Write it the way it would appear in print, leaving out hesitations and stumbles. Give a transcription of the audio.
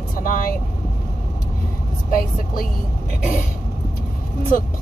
Tonight. It's basically took.